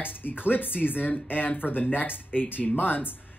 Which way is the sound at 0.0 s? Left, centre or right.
Left.